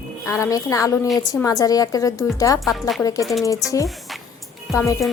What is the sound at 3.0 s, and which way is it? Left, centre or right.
Speech, centre.